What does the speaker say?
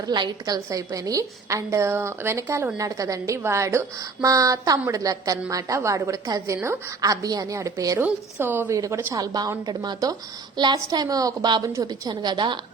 Light colours అయిపోయినాయి. And వెనకాల ఉన్నాడు కదండి, వాడు మా తమ్ముడు లెక్క అనమాట. వాడు కూడా కజిన్, అభి అని ఆడి పేరు. సో వీడు కూడా చాలా బాగుంటాడు మాతో. లాస్ట్ టైం ఒక బాబుని చూపించాను కదా.